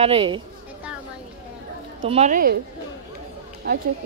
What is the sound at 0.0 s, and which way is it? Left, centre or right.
Speech, centre.